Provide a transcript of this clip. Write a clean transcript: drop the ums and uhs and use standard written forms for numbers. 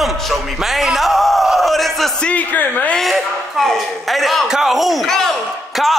Show me. Man, no, this a secret, man. Call. Hey, call who? Call.